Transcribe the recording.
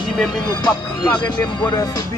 Li menm nou pap kriye. Pa rele m brother sou.